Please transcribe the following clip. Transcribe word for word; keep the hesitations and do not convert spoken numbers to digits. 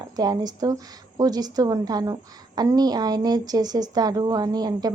ధ్యానిస్తూ పూజిస్తూ ఉంటాను. అన్నీ ఆయనే చేసేస్తాడు అని అంటే.